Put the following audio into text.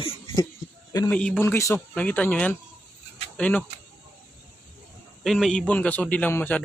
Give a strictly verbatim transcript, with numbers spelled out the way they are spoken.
Ayun, may ibon guys oh. Nakita nyo yan? Ayun oh. Ayun, may ibon kaso di lang masyado.